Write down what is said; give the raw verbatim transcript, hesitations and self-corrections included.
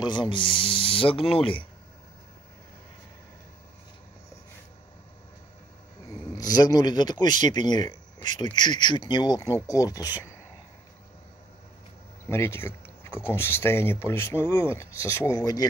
Образом загнули. Загнули до такой степени, что чуть-чуть не лопнул корпус. Смотрите, как, в каком состоянии полюсной вывод. Со слов владельца.